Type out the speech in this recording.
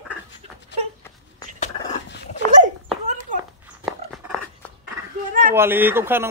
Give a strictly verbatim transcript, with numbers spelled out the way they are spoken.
Wali kok.